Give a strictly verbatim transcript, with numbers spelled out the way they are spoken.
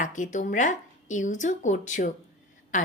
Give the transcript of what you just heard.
তাকে তোমরা ইউজও করছো। আর।